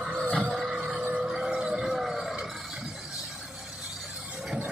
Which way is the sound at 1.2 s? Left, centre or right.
Centre.